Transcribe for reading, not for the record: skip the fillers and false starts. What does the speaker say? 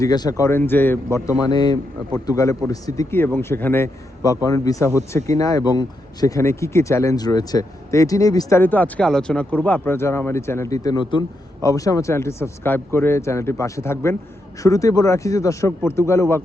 জিজ্ঞাসা করেন যে বর্তমানে পর্তুগালের পরিস্থিতি কি এবং সেখানে work permit visa হচ্ছে কিনা এবং সেখানে কি কি চ্যালেঞ্জ রয়েছে। তো এটি নিয়ে বিস্তারিত আজকে আলোচনা করব। আপনারা যারা আমার এই চ্যানেলটিতে নতুন, অবশ্যই আমার চ্যানেলটি সাবস্ক্রাইব করে চ্যানেলটির পাশে থাকবেন। শুরুতেই বলে রাখি যে দর্শক, পর্তুগালে ওয়ার্ক